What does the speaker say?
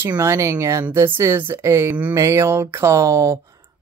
Mining, and this is a mail call.